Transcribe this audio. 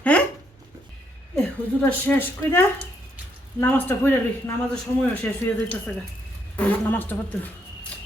হ্যাঁ, হুজুরা শেষ কইরা নামাজটা পড়ে লই, নামাজের সময়ও শেষ হয়ে যাইতেছে গা, নামাজটা পড়তে।